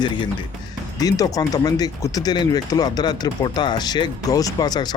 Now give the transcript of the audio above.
జరిగింది. దీంతో కొంతమంది గుర్తు తెలియని వ్యక్తులు అర్ధరాత్రి పూట షేక్ గౌస్ బాషాకు.